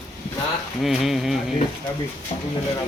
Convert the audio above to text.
ಹ್ಞೂ ಹ್ಞೂ ಹ್ಞೂ ಹ್ಞೂ.